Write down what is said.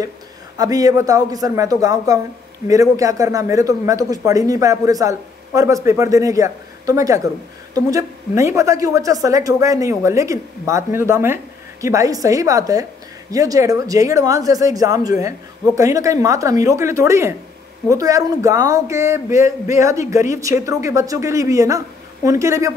अभी ये बताओ कि सर मैं तो गांव का हूँ, मेरे को क्या करना, मैं तो कुछ पढ़ ही नहीं पाया पूरे साल और बस पेपर देने गया, तो मैं क्या करूँ? तो मुझे नहीं पता कि वो बच्चा सेलेक्ट होगा या नहीं होगा, लेकिन बात में तो दम है कि भाई सही बात है, ये जेईई एडवांस जैसे एग्ज़ाम जो हैं वो कहीं ना कहीं मात्र अमीरों के लिए थोड़ी हैं, वो तो यार उन गांव के बेहद ही गरीब क्षेत्रों के बच्चों के लिए भी है ना, उनके लिए भी।